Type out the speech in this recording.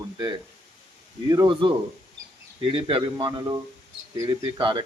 ఉంటే ఈరోజు టీడీపీ అభిమానులు, టీడీపీ కార్యకర్తలు.